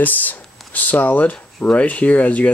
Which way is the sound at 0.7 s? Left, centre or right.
Left.